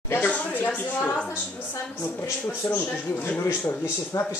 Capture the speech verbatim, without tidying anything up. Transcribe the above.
Я же говорю, я взяла разное, чтобы вы сами смотрели Ну, прочтут по все равно, ты же, ты же говоришь, что если есть надпись.